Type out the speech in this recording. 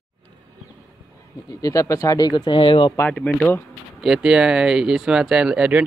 यता पछाडिको चाहिँ यो अपार्टमेन्ट हो। यति यसमा चाहिँ रेन्ट।